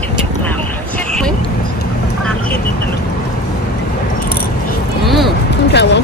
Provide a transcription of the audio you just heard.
Try one.